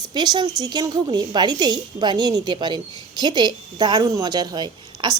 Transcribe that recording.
Special chicken ঘুগনি বাড়িতেই বানিয়ে নিতে পারেন, খেতে দারুণ মজার হয়। আজ।